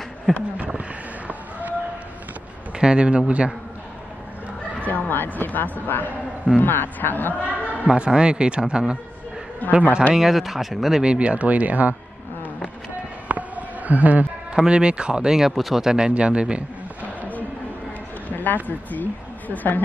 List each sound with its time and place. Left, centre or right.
0.3 s speech: centre
0.7 s a sound: right
2.8 s speech: centre
4.8 s a woman's voice: left
7.9 s speech: centre
9.6 s a woman's voice: left
10.1 s speech: centre
11.0 s speech: right
13.3 s a sound: right
14.5 s speech: centre
15.3 s speech: centre; by 16.6 s right
18.3 s speech: left